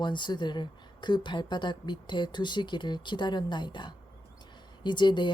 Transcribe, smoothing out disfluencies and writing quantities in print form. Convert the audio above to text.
원수들을 그 발바닥 밑에 두시기를 기다렸나이다. 이제 내